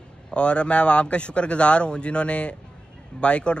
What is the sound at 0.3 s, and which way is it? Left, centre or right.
Speech, left.